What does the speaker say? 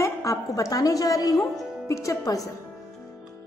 मैं आपको बताने जा रही हूँ पिक्चर पजल।